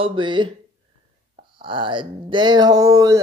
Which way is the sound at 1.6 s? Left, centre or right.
Right.